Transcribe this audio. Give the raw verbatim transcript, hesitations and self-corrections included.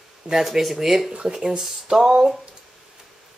That's basically it. Click install.